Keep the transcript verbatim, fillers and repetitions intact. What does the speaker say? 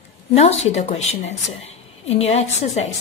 Now see the question answer. In your exercise.